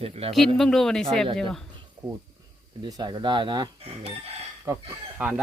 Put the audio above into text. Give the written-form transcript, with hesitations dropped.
เสร็จแล้ว กินเบิ่งดูวันนี้แซ่บอยู่บ่ ขูดเป็นดีใส่ก็ได้นะ ก็ทานได้